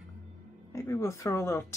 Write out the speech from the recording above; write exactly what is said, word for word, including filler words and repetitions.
Maybe we'll throw a little